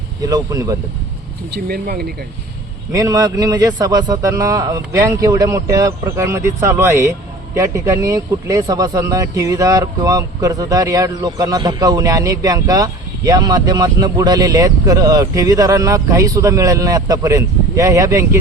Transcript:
जिल्हा उपनिबंधक. तुमची मेन मागणी काय? मेन मागणी म्हणजे सभासदांना बँक एवढ्या मोठ्या प्रकारमध्ये चालू आहे, त्या ठिकाणी कुठल्याही सभासदांना, ठेवीदार किंवा कर्जदार या लोकांना धक्का होऊ नये. अनेक बँका या माध्यमातून बुडालेल्या आहेत. ठेवीदारांना काही सुद्धा मिळालं नाही आतापर्यंत. ह्या बँकेत.